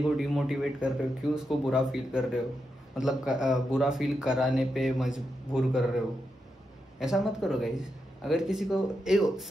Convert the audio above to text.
को डिमोटिवेट कर रहे हो, क्यों उसको बुरा फील कर रहे हो, मतलब बुरा फील कराने पे मजबूर कर रहे हो। ऐसा मत करो गाइस। अगर किसी को